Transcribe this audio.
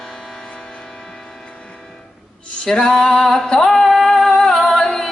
Śratoj.